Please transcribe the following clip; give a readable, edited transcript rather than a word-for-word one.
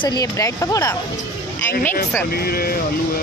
चलिए bread pakora and mix. Paneer है, आलू है।